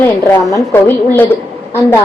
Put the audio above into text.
என்ற அம்மன் கோவில் உள்ளது. அந்த